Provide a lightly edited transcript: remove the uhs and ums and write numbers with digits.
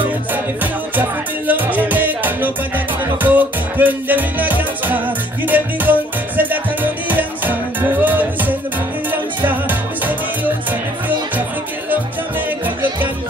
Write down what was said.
The future, we love Jamaica, nobody gonna go. Turn them in a gangster, give them the gun, say that I know the answer. Oh, we send them in the youngster, we say the youth, the future, we love Jamaica, you can.